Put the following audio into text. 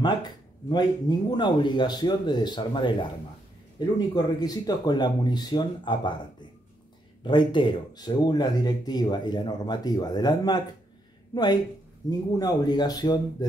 ANMAC no hay ninguna obligación de desarmar el arma. El único requisito es con la munición aparte. Reitero, según las directivas y la normativa de la ANMAC, no hay ninguna obligación de